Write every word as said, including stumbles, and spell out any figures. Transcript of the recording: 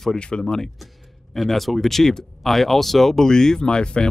Footage for the money. And that's what we've achieved. I also believe my family.